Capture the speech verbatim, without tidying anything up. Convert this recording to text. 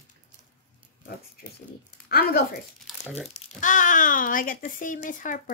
Electricity. I'm gonna go first. Okay. Oh, I got the same Miss Harper.